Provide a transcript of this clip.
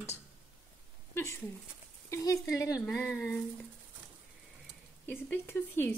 Mushroom. And here's the little man. He's a bit confused.